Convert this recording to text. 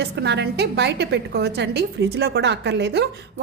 చేసుకున్నారంటే బయట పెట్టుకోవచ్చండి, ఫ్రిడ్జ్లో కూడా అక్కర్లేదు.